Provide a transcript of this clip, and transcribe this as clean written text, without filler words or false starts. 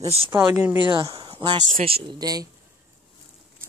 This is probably going to be the last fish of the day.